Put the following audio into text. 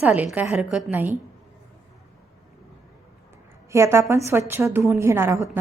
चालेल, काय हरकत नाही. हे आता आपण स्वच्छ धुवून घेणार आहोत.